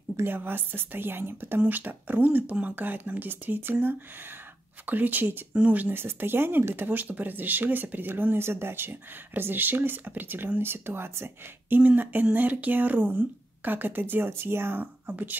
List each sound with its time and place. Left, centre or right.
0.2 s speech: right